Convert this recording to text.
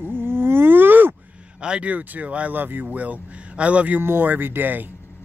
I do too. I love you, Will. I love you more every day.